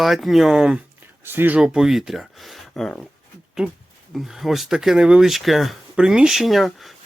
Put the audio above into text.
Достатньо свіжого повітря. Тут ось таке невеличке приміщення.